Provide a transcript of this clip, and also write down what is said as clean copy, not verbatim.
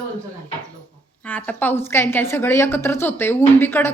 लोणचं घालतात लोक. आता पाऊस काय न काय सगळं एकत्रच होतंय, ऊन बी कडक.